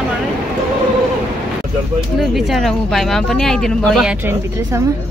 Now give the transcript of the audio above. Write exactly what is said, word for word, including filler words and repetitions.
लु बिचरा ऊ भाइमा पनि आइदिनु भयो यहाँ ट्रेनभित्रैसम्म।